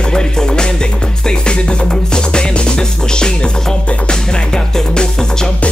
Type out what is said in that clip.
Ready for landing. Stay seated, there's no room for standing. This machine is pumping, and I got them woofers jumping.